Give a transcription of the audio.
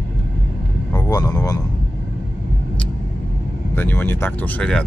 Вон он, вон он. До него не так-то уж и рядом.